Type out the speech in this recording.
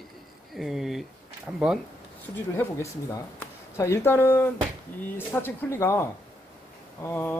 한번 수리를 해 보겠습니다. 자, 일단은 이 starting pulley가